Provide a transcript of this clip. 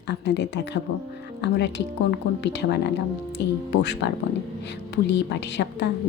আপনাদের দেখাবো আমরা ঠিক কোন কোন পিঠা বানালাম এই পৌষ পার্বণে। পুলি, পাটিসাপটা।